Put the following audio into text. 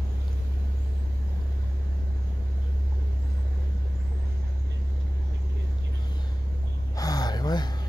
Anyway.